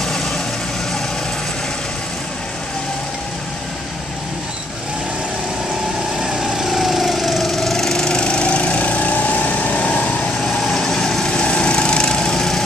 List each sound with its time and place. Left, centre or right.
6.1 s lawn mower: centre; by 10.1 s left
10.4 s vehicle: centre
11.4 s lawn mower: left